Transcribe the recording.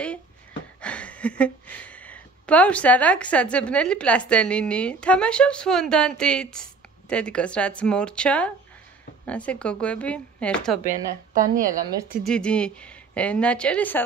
ბავშვს არ აქვს საძებნელი პლასტელინი. თამაშობს ფონდანტით. დედიკოს რაც მორჩა, ასე გოგოები ერთობიან. დანიელამ ერთი დიდი ნაჭერი.